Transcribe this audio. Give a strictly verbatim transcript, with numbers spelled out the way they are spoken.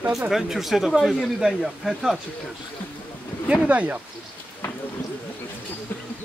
Ben kürsüye Burayı yeniden yap. Fethi açık göz. Yeniden yap.